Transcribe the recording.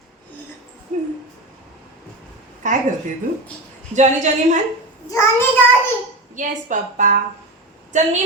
काय करते तू? Johnny Johnny म्हण. Johnny Johnny. Yes papa. चल मी.